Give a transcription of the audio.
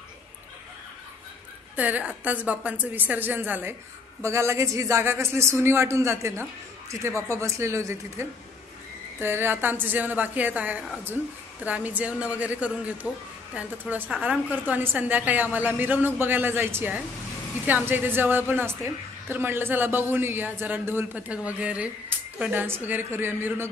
तर आत्ताच बाप्पांचं विसर्जन झालंय. बघा, लगेच ही जागा कसली सुनी वाटून जाते ना, जिथे बाप्पा बसलेले होते तिथे. तर आता आमचे जेवण बाकी आहेत अजून, तर आम्ही जेवण वगैरे करून घेतो, त्यानंतर थोडासा आराम करतो आणि संध्याकाळी आम्हाला मिरवणूक बघायला जायची आहे. इथे आमच्या इथे जवळ पण असते, तर म्हटलं चला बघून येऊया जरा ढोल पथक वगैरे, थोडा डान्स वगैरे करूया, मिरवणूक.